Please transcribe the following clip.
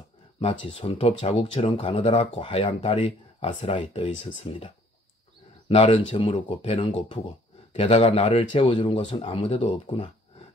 마치 손톱 자국처럼 가느다랗고 하얀 달이 아스라이 떠 있었습니다. 날은 저물었고 배는 고프고 게다가 나를 재워주는 곳은 아무데도 없구나.